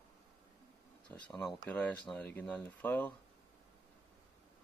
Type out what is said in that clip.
То есть она упирается на оригинальный файл.